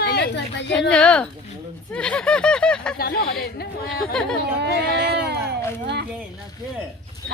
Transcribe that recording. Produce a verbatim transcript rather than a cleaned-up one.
Nữa.